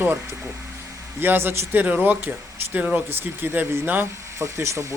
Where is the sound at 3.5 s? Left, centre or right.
Right.